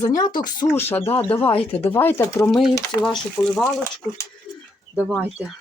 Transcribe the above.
Заняток суша, да, давайте, давайте промию цю вашу поливалочку. Давайте.